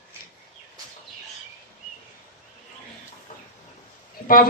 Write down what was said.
Pablo.